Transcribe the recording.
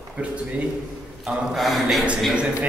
Per 2 aan elkaar gelijk zijn. Dat is in feite.